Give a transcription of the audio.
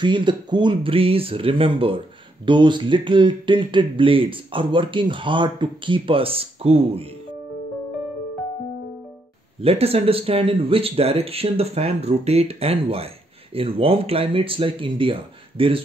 Feel the cool breeze, remember, those little tilted blades are working hard to keep us cool. Let us understand in which direction the fan rotates and why. In warm climates like India, there is